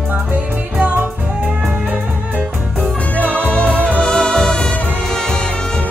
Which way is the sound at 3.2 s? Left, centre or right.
Left.